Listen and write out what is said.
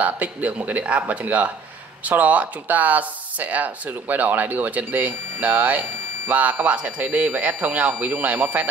Tích được một cái điện áp vào chân G. Sau đó chúng ta sẽ sử dụng quay đỏ này đưa vào chân D. Đấy. Và các bạn sẽ thấy D và S thông nhau, vì lúc này MOSFET.